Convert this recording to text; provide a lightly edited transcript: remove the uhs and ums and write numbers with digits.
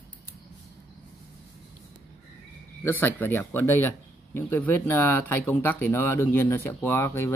Rất sạch và đẹp. Còn đây là những cái vết thay công tắc thì nó đương nhiên nó sẽ có cái.